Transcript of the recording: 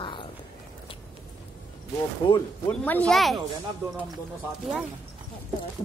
वो फूल फूल भी तो साथ में हो गया ना, अब दोनों हम दोनों साथ में।